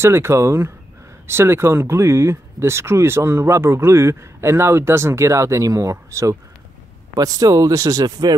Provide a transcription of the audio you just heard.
Silicone glue. The screw is on rubber glue, and now it doesn't get out anymore. So, but still, this is a very